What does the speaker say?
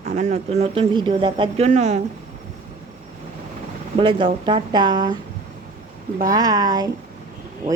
আমার নতুন নতুন ভিডিও দেখার জন্য। বলে দাও টাটা, বাই।